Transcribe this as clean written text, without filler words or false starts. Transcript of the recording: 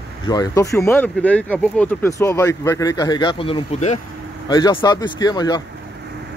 Joia. Tô filmando porque daí daqui a pouco outra pessoa vai querer carregar quando eu não puder. Aí já sabe o esquema já.